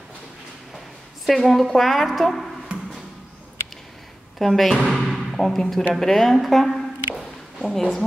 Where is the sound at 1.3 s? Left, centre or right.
Centre.